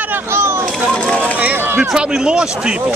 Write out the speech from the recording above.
We probably lost people.